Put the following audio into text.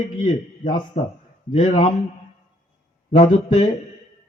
গিয়ে যে আস্থা, যে রাম রাজত্বে।